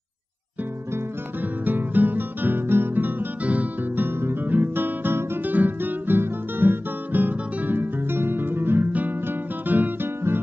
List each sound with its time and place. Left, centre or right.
1.6 s music: right
3.4 s guitar: right